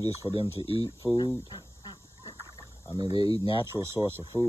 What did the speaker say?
For them to eat food. I mean, they eat natural source of food.